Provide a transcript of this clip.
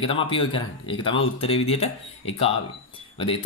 ඒක තමයි අපි ඔය කරන්නේ. ඒක තමයි උත්තරේ විදිහට එක ආවේ. මොකද.